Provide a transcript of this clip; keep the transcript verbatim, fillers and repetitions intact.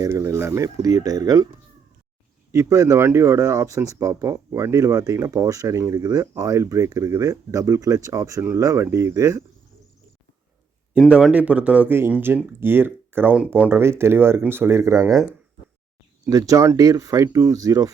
டயர்கள் எல்லாமே புதிய டயர்கள். இப்போ இந்த வண்டியோட ஆப்ஷன்ஸ் பார்ப்போம். வண்டியில் பார்த்தீங்கன்னா பவர் ஸ்டேரிங் இருக்குது, ஆயில் பிரேக் இருக்குது, double clutch option உள்ள வண்டி இது. இந்த வண்டியை பொறுத்தளவுக்கு engine, gear, ground போன்றவை தெளிவாக இருக்குன்னு சொல்லியிருக்கிறாங்க. இந்த John Deere five two zero.